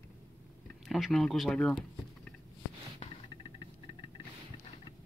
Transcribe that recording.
Marshmallow goes live here.